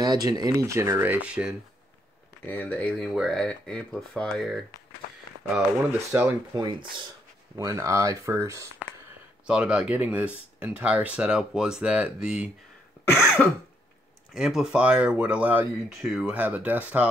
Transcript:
Imagine any generation and the Alienware Amplifier. One of the selling points when I first thought about getting this entire setup was that the amplifier would allow you to have a desktop.